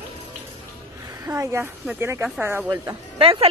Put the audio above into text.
Ay, ya, me tiene cansada la vuelta. Ven,